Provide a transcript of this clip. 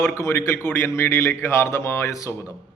എല്ലാവർക്കും ഒരിക്കൽ കൂടി എൻ മീഡിയയിലേക്ക് ഹാർദമായ സ്വാഗതം.